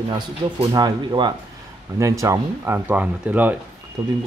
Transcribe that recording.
Asus ROG Phone 2 quý vị các bạn, nhanh chóng, an toàn và tiện lợi. Thông tin.